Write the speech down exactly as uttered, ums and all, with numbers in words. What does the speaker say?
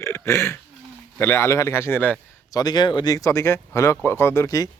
তাহলে আলু খালি খাসি নিলে চদিকে ওইদিকে চদিকে হলো কত দূর কি?